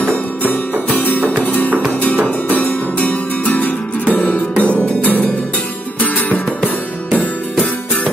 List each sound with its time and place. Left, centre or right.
1.4 s music: left
5.9 s music: left